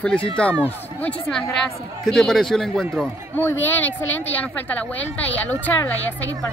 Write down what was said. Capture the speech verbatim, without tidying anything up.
Felicitamos. Muchísimas gracias. ¿Qué te pareció el encuentro? Muy bien, excelente, ya nos falta la vuelta y a lucharla y a seguir para